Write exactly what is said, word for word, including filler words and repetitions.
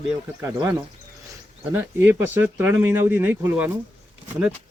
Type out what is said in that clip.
બે વખત કાઢવાનો અને એ પછી ત્રણ મહિના સુધી નહીં ખોલવાનું અને.